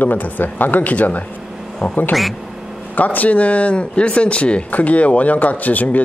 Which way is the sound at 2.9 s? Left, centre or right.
Left.